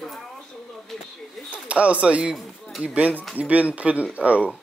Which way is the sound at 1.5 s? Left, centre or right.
Right.